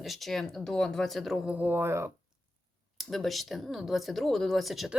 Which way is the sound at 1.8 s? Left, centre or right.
Right.